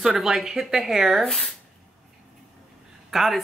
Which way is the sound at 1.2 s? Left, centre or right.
Centre.